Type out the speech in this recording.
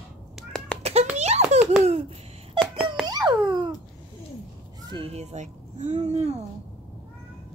Come here! Come here! See, he's like, I don't know.